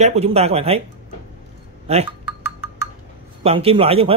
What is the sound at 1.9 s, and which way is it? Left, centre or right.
Speech, centre.